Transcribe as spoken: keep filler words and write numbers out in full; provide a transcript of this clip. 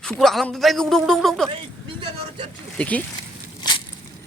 শুক্র আলম ভাই, উঠো উঠো উঠো উঠো, দেখি।